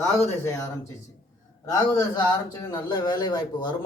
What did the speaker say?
ராகு தசை ஆரம்பிச்சிச்சு. ராகு தசை ஆரம்பிச்சது நல்ல வேலை வாய்ப்பு வரும்.